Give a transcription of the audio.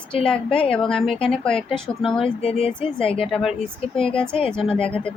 লাগবে। এবং আমি এখানে কয়েকটা শুকনো মরিচ দিয়ে দিয়েছি, জায়গাটা আবার স্কিপ হয়ে গেছে, এজন্য দেখাতে।